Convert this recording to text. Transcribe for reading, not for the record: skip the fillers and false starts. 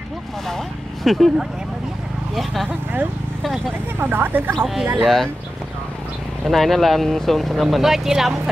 Thuốc màu đỏ. Đỏ vậy em mới biết. Dạ. Ừ. Cái màu đỏ tưởng có hột gì là lạ. Dạ. Cái này nó lên xuân năm mình. Coi chị Long.